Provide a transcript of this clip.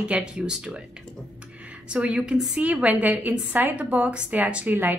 Get used to it. So you can see when they're inside the box, they actually light